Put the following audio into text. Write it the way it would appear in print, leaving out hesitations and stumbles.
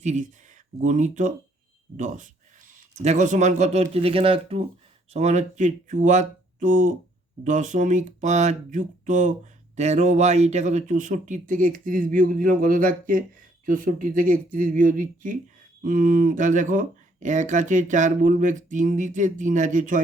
30 গণিত 10। দেখো সমান কত হচ্ছে, দেখে না একটু। সমান হচ্ছে 74.5 যুক্ত 13 বাই এটা কত, 64 থেকে 31 বিয়োগ দিলাম, কত থাকছে? 64 থেকে 31 বিয়োগ দিচ্ছি, তাহলে দেখো 1 আছে 4 বলবে 3 দিতে, 3 আছে 6।